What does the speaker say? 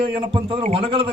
ಏನಪ್ಪ ಅಂತಂದ್ರೆ ಹೊಲಗಳ.